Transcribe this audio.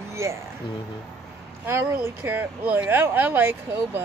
Yeah. Mm-hmm. I don't really care. Like, I like Koba.